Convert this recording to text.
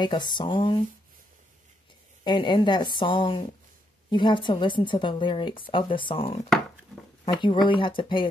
Make a song, and in that song, you have to listen to the lyrics of the song. Like, you really have to pay